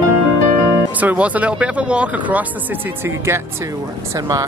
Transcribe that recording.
So it was a little bit of a walk across the city to get to St. Mark's.